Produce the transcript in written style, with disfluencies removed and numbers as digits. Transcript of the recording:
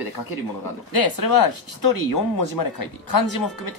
で書けるものがあるの。で、それは1人4文字まで書いていい。漢字も含めて。